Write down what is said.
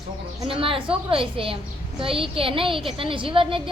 અને મારો છોકરો છે એમ. તો એ કે નહીં, કે તને જીવત નથી.